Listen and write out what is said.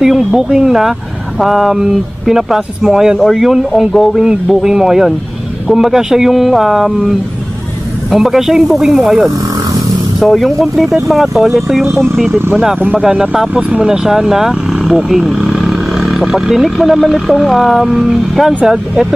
Yung booking na pinaprocess mo ngayon or yung ongoing booking mo ngayon. Kumbaga siya yung booking mo ngayon. So yung completed mga tol, ito yung completed mo na. Kumbaga natapos mo na siya na booking. So pag clinick mo naman itong canceled, ito.